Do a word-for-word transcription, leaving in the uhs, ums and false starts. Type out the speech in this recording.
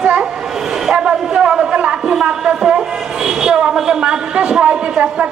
এবং কেউ আমাকে লাঠি মারতেছে, কেউ আমাকে মাটিতে শোয়াইতে চেষ্টা।